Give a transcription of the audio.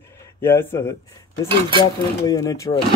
Yeah, this is definitely an interesting.